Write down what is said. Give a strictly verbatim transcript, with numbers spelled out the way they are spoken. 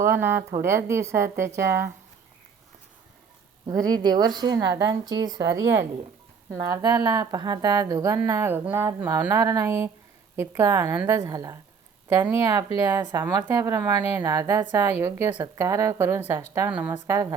पण थोड्याच दिवसात त्याच्या घरी देवर्षी नारदांची स्वारी आली. नारदाला पाहताच दोघांना गगनात मावणार नाही इतका आनंद झाला. त्यांनी आपल्या सामर्थ्याप्रमाणे नारदाचा योग्य सत्कार करून साष्टांग नमस्कार घातला.